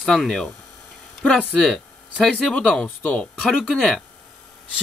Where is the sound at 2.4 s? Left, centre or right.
Centre.